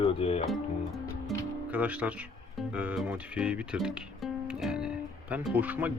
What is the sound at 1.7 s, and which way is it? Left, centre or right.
Speech, centre.